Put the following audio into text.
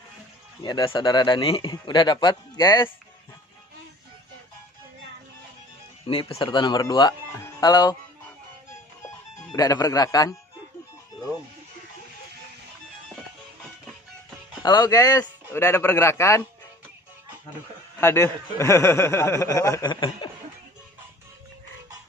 Ini ada saudara Dani, udah dapat guys. Ini peserta nomor 2. Halo. Udah ada pergerakan? Belum. Halo guys, udah ada pergerakan? Aduh. Aduh.